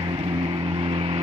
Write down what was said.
(no speech)